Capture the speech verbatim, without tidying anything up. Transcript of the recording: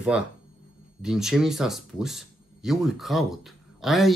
Din ce mi s-a spus, eu îl caut. Aia.